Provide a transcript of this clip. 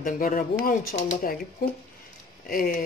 جربوها وان شاء الله تعجبكم.